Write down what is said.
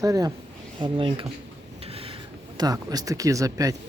Серія гарненька. Так, ось такі за 5.